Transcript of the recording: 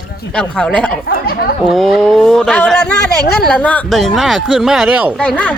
ต้องเข้าแล้ว โอ้ ได้ เอาแล้วเนาะ ได้เงินแล้วเนาะ ได้นาคืนมาแล้ว ได้นา